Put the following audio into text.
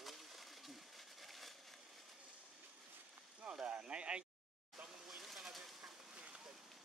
ងល់តែថ្ងៃឯងដងមួយហ្នឹងដល់វាខាំឆ្ងាញ់តិច។